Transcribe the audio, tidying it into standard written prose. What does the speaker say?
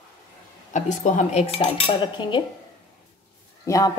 अब इसको हम एक साइड पर रखेंगे। यहाँ पर।